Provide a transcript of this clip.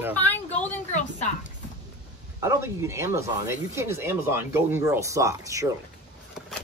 Find Golden Girl socks. I don't think you can Amazon it. You can't just Amazon Golden Girl socks, surely.